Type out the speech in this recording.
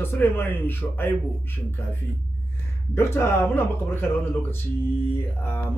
Suleiman Shu'aibu Shinkafi. Dokta, muna maka barka da wannan lokaci a.